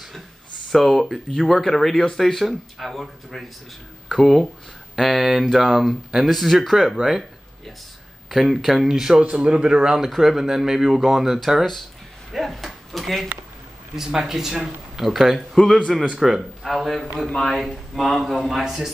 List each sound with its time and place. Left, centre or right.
0.7 s speech: centre
8.3 s speech: centre
9.2 s a man's voice: right
9.9 s speech: centre
12.3 s a sound: centre
13.9 s a man's voice: centre